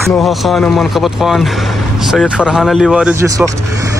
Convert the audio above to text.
नोहा खान और मनकबत खान सैयद फरहान अली वारिस जिस वक्त।